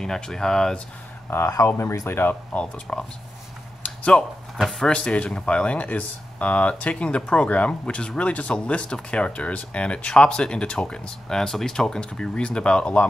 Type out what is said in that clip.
Actually has, how memory is laid out, all of those problems. So the first stage in compiling is taking the program, which is really just a list of characters, and it chops it into tokens. And so these tokens could be reasoned about a lot.